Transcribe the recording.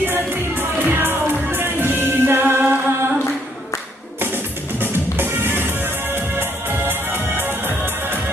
Ти моя Україна.